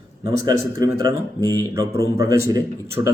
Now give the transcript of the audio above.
नमस्कार शेतकरी मित्रांनो, मी डॉक्टर ओमप्रकाश हिरे. एक छोटा.